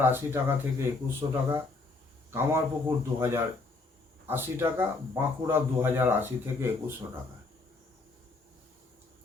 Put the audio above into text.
টাকা থেকে 2100 টাকা, কামারপুকুর 2080 টাকা, বাঁকুড়া 2080 থেকে 2100 টাকা।